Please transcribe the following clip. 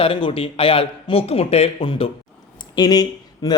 കൂട്ടി അയാൾ മുക്കുമുട്ടെ ഉണ്ടു. ഇനി.